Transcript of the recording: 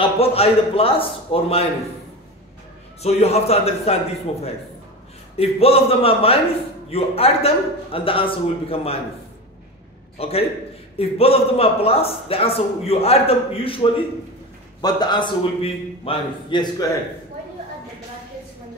Are both either plus or minus. So you have to understand this one first. If both of them are minus, you add them and the answer will become minus. Okay? If both of them are plus, the answer, you add them usually, but the answer will be minus. Yes, go ahead. Why do you add the brackets when